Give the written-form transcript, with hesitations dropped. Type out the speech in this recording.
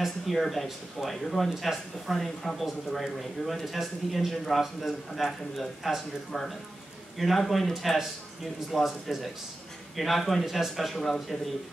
Test that the airbags deploy. You're going to test that the front end crumples at the right rate. You're going to test that the engine drops and doesn't come back into the passenger compartment. You're not going to test Newton's laws of physics. You're not going to test special relativity.